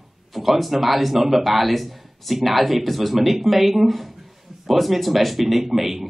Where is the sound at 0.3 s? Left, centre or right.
Centre.